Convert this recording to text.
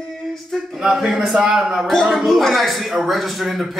I'm not picking a side. I'm not red or blue. I'm actually a registered independent.